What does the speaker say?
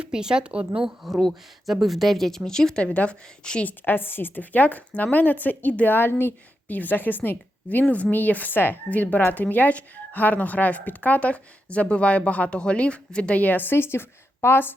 51 гру, забив 9 м'ячів та віддав 6 асистів. Як на мене, це ідеальний півзахисник. Він вміє все: відбирати м'яч, гарно грає в підкатах, забиває багато голів, віддає асистів, пас.